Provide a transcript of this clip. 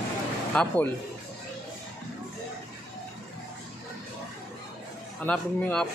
Apple. Hanapin mo yung apple.